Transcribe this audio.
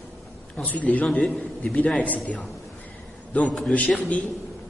Ensuite les gens de Bida, etc. Donc le cheikh dit.